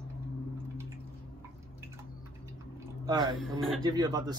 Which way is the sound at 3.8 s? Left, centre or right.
Centre.